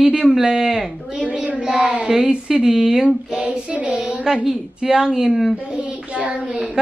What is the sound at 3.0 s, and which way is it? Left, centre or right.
Speech, right.